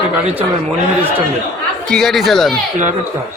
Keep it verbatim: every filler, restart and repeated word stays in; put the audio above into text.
গাড়ি চালান মনিহারি স্ট্যান্ডে। কি গাড়ি চালান? Private car.